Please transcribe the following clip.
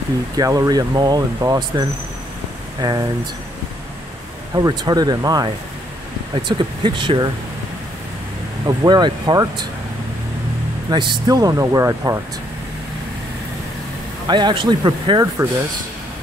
The Galleria Mall in Boston, and how retarded am I? I took a picture of where I parked, and I still don't know where I parked. I actually prepared for this.